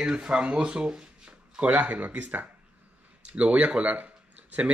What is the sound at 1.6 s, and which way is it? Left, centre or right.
Speech, right.